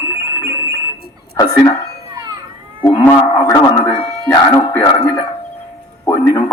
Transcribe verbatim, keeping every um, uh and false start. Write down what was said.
ഹസീന, ഉമ്മ അവിടെ വന്നത് ഞാനോ ഉപ്പ അറിഞ്ഞില്ല. പൊന്നിനും.